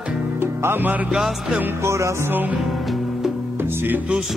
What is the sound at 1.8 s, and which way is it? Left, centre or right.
Music, right.